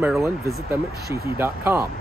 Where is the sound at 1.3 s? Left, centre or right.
Centre.